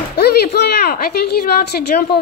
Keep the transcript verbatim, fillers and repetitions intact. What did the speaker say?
Olivia, pull him out. I think he's about to jump over.